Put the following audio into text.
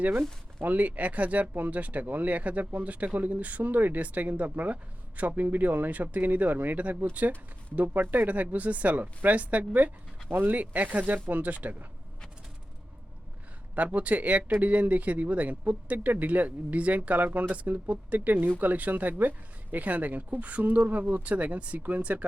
যাবেন অনলি 1050 টাকা। অনলি 1050 টাকা হলে কিন্তু সুন্দর এই ড্রেসটা কিন্তু আপনারা shopping video online shop থেকে নিতে পারবেন। এটা থাকবে হচ্ছে দোপাট্টা, এটা থাকবে হচ্ছে স্যালোয়ার। প্রাইস থাকবে অনলি 1050 টাকা। তারপর হচ্ছে একটা ডিজাইন দেখিয়ে দিব। দেখেন প্রত্যেকটা design colour contrast কিন্তু প্রত্যেকটা নিউ কালেকশন থাকবে। এখানে দেখেন খুব সুন্দরভাবে হচ্ছে দেখেন সিকোয়েন্সের।